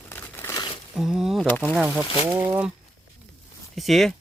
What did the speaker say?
อ๋อ ดอกงามๆ ครับผม พี่สี